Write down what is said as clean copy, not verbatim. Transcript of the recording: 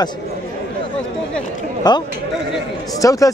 ها؟ 36.